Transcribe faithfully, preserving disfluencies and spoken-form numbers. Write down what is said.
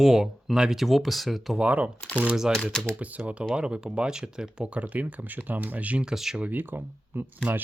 Бо навіть в описи товару, коли ви зайдете в опис цього товару, ви побачите по картинкам, що там жінка з чоловіком, наче.